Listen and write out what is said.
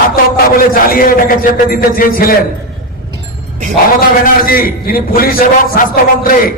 আত্মহত্যা বলে চালিয়ে এটাকে চেপে দিতে চেয়েছিলেন। মমতা ব্যানার্জি, যিনি পুলিশ এবং স্বাস্থ্যমন্ত্রী।